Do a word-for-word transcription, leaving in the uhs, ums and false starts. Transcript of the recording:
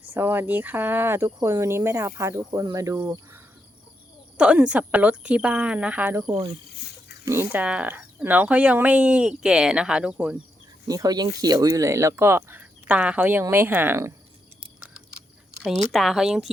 สวัสดีค่ะ ทุกคนวันนี้แม่ดาวพาทุกคนมาดู ต้นสับปะรดที่บ้านนะคะ ทุกคน นี่จะน้องเขายังไม่แก่นะคะ ทุกคน นี่เขายังเขียวอยู่เลย แล้วก็ตาเขายังไม่ห่าง อันนี้ตาเขายัง